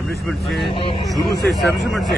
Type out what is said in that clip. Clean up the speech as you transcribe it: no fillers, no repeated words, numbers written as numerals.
Establishment से, शुरू से एस्टेब्लिशमेंट से।